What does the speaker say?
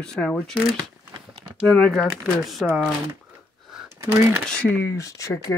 Sandwiches. Then I got this 3 cheese chicken.